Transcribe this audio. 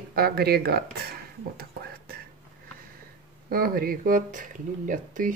Агрегат. Вот такой вот. Агрегат Лиляты.